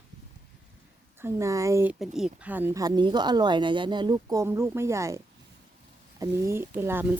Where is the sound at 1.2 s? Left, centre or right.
Centre.